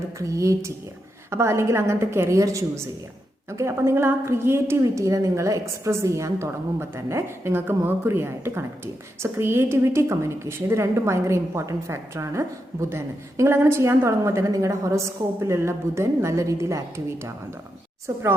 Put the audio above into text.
Create ചെയ്യുക. അപ്പോൾ അല്ലെങ്കിൽ അങ്ങനത്തെ കരിയർ ചൂസ് ചെയ്യുക. ഓക്കെ, അപ്പോൾ നിങ്ങൾ ആ ക്രിയേറ്റിവിറ്റീനെ നിങ്ങൾ എക്സ്പ്രസ് ചെയ്യാൻ തുടങ്ങുമ്പോൾ തന്നെ നിങ്ങൾക്ക് മേർക്കുറി ആയിട്ട് കണക്ട് ചെയ്യും. So creativity, communication, ഇത് രണ്ടും ഭയങ്കര ഇമ്പോർട്ടൻറ്റ് ഫാക്ടറാണ് ബുധൻ. നിങ്ങളങ്ങനെ ചെയ്യാൻ തുടങ്ങുമ്പോൾ തന്നെ നിങ്ങളുടെ ഹൊറോസ്കോപ്പിലുള്ള ബുധൻ നല്ല രീതിയിൽ ആക്ടിവേറ്റ് ആവാൻ തുടങ്ങും. സോ